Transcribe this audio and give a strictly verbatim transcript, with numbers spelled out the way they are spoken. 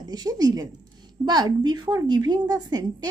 আদেশই দিলেন। But before giving the sentence.